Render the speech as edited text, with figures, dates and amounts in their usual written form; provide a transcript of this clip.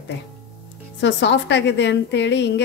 So soft ಆಗಿದೆ ಅಂತೇಳಿ ಹಿಂಗೆ.